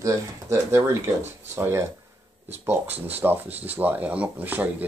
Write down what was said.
They're really good. So yeah, this box and stuff is just like, yeah, I'm not going to show you